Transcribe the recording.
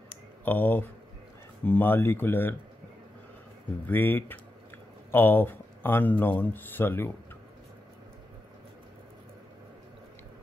Of molecular weight of unknown solute.